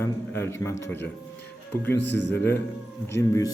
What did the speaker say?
Ben Ercüment Hoca. Bugün sizlere cin büyüsü